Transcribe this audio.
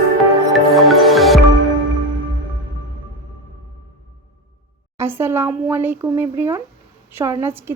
আসসালামু আলাইকুম এভরিওয়ান, স্বর্ণাজ।